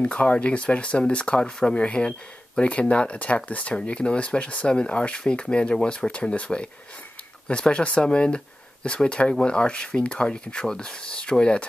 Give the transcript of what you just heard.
Card, you can special summon this card from your hand, but it cannot attack this turn. You can only special summon Archfiend Commander once per turn this way. When special summoned this way, target one Archfiend card you control, destroy that.